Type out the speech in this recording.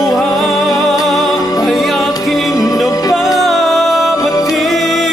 Ay aking nababatid.